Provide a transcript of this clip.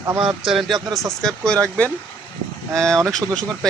আমার চ্যানেলটি আপনারা সাবস্ক্রাইব করে রাখবেন। অনেক সুন্দর সুন্দর।